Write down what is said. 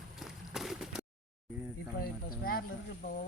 இப்போ ஸ்பேரில் இருக்குது. இப்போ.